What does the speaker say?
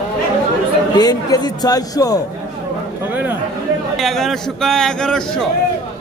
3 KG 600। 1100 কয় 1100।